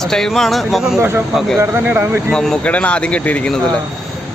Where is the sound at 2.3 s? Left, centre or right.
Centre.